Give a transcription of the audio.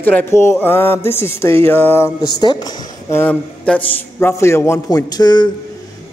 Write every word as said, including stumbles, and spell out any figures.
G'day Paul, um, this is the, uh, the step. Um, that's roughly a one point two.